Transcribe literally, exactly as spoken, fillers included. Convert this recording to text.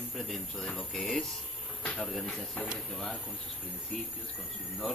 Dentro de lo que es la organización de Jehová, con sus principios, con sus normas.